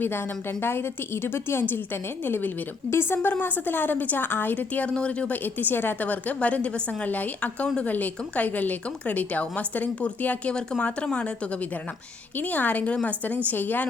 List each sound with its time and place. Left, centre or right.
0.6 s a woman's voice: left
4.9 s speech: centre
5.3 s speech: left
10.5 s speech: centre
12.4 s speech: left